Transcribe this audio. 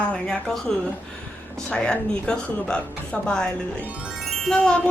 อะไรเงี้ยก็คือ ใช้อันนี้ก็คือแบบสบายเลย น่ารัก